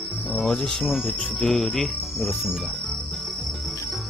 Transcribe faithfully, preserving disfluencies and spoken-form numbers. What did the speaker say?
어, 어제 심은 배추들이 이렇습니다.